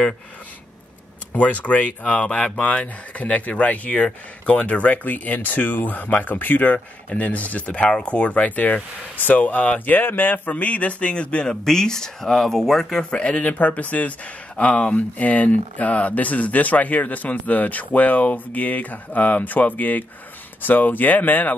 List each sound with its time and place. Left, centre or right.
1.3 s speech: left
11.6 s speech: centre
13.2 s speech: left